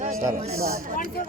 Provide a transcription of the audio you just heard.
સરસ.